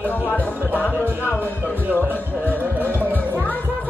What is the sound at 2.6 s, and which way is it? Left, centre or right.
Speech, right.